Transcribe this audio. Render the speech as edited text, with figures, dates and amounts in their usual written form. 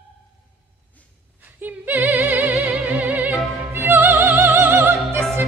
In me.